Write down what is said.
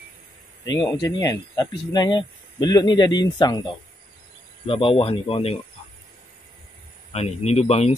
Tengok macam ni kan. Tapi sebenarnya belut ni dia ada insang tau. Belah bawah ni korang tengok. Ha ni lubang.